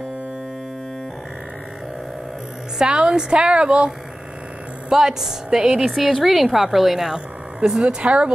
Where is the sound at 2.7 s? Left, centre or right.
Centre.